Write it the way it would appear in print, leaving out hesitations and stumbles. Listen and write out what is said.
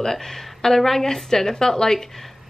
And I rang Esther and I felt like